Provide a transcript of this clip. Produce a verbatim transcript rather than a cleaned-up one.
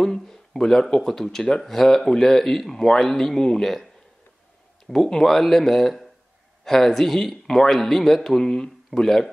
Bular o'qituvchilar. Haulai muallimuna. Bu muallima. Hazihi muallimatun. Bular.